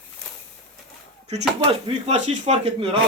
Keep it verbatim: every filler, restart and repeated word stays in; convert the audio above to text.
Küçük baş, büyük baş hiç fark etmiyor abi.